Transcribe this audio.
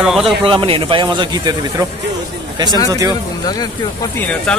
मजाको प्रोग्राम पनि हेर्नु पायो, मजाको गीतहरू थियो भित्र, फेसन सो थियो। घुम्दा क्या त्यो कति हिँड्यो।